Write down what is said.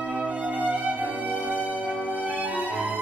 (no speech)